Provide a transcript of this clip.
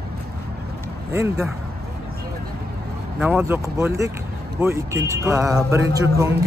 Endi namoz o'qib bo'ldik. Bu ikkinchi kun. Birinchi kunga.